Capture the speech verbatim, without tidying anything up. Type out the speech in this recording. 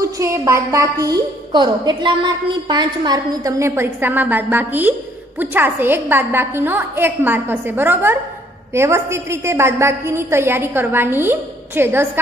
છે? બાદબાકી કરો. કેટલા માર્કની? પાંચ માર્કની તમને પરીક્ષામાં બાદબાકી પૂછાશે. એક બાદબાકીનો એક માર્ક હશે, બરોબર? વ્યવસ્થિત રીતે બાદબાકીની તૈયારી કરવાની છે. દસ.